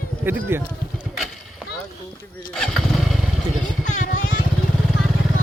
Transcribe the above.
এদিক দিয়ে। ঠিক আছে।